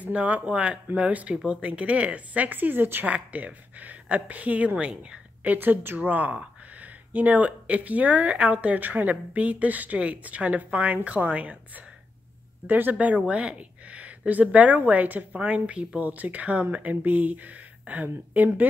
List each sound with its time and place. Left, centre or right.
0.0 s speech: right
3.1 s speech: right